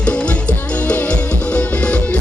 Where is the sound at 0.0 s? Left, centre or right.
Left.